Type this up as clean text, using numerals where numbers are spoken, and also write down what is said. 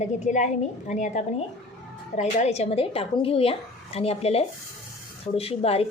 घेतलेला आहे मी आणि आता आपण हे राई डाळ याच्यामध्ये टाकून घेऊया आणि आपल्याला थोडीशी बारीक.